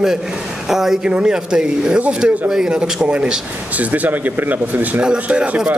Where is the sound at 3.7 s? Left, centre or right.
Right.